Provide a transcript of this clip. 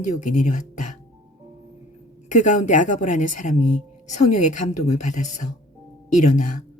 안디옥에 내려왔다. 그 가운데 아가보라는 사람이 성령의 감동을 받아서 일어나.